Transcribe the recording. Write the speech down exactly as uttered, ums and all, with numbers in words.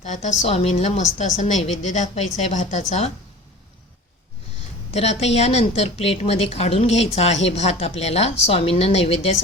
तर आता स्वामींना मस्त असं नैवेद्य दाखवायचा आहे भाताचा. तर आता यानंतर प्लेटमध्ये काढून घ्यायचा आहे भात आपल्याला स्वामींना नैवेद्याचा.